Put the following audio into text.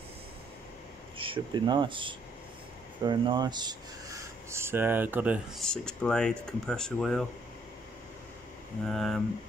Should be nice, very nice. It's got a 6-blade compressor wheel.